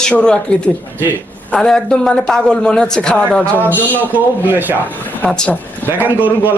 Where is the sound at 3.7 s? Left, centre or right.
Right.